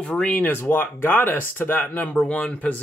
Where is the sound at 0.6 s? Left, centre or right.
Left.